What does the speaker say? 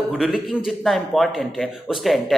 Good looking जितना important है उसका।